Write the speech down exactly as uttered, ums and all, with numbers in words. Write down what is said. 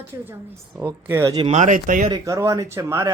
જમીશ. Okay, હજી મારે તૈયારી કરવાની જ છે મારે.